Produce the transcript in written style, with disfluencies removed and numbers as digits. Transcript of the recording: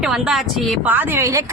வந்தாச்சு. பாதி வழியிலே.